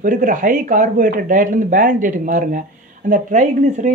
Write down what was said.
இப்போ இருக்கிற high carbohydrate டயட்லேருந்து balance டயட்டுக்கு மாறுங்க. அந்த ட்ரைகிளிசரைட்.